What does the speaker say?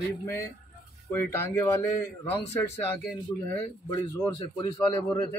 में कोई टांगे वाले रॉन्ग साइड से आके इनको जो है बड़ी ज़ोर से, पुलिस वाले बोल रहे थे।